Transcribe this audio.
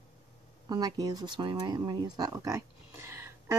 I'm not going to use this one anyway. I'm going to use that little guy.